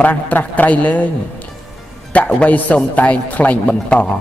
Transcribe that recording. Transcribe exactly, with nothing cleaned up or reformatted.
ប្រាស់ត្រាស់ក្រៃលែង កវីសូមតែងថ្លែងបន្ត។